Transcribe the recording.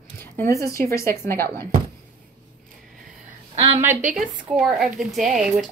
And this is 2 for $6, and I got one. My biggest score of the day, which